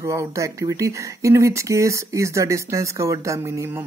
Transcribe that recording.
Throughout the activity, in which case is the distance covered the minimum.